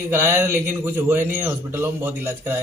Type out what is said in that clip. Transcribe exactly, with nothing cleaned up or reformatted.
कराया लेकिन कुछ हुआ ही नहीं है। हॉस्पिटलों में बहुत इलाज कराया।